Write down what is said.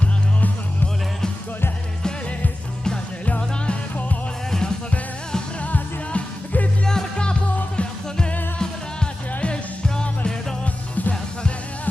Уснули, гуляй, веселись, на зеленое поле лесные братья. Гитлер капут, лесные братья еще придут, лесные.